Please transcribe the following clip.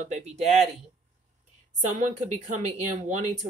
Baby daddy. Someone could be coming in wanting to